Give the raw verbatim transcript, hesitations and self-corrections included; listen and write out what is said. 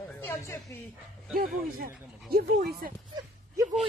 Ki a csöpi? Je Bojze! Je Bojze! Je.